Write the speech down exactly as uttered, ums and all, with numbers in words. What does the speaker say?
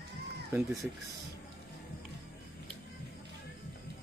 twenty-six.